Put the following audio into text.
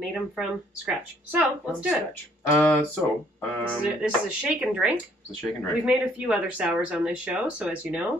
Made them from scratch. So let's do it. This is a shake and drink. It's a shake and drink. We've made a few other sours on this show, so as you know.